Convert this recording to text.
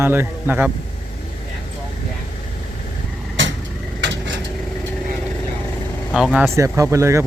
เลยนะครับ เอางาเสียบเข้าไปเลยครับ